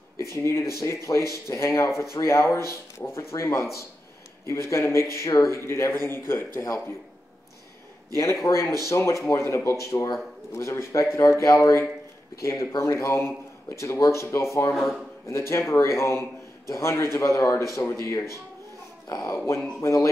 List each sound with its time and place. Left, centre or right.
0.3 s a man's voice: left
8.2 s a man's voice: left
14.7 s speech: centre
15.2 s a man's voice: left
19.0 s a man's voice: left